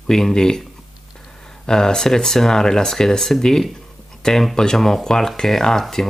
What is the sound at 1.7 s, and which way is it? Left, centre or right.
Speech, centre.